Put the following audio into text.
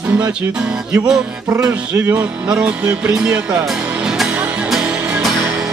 Значит, его проживет народная примета.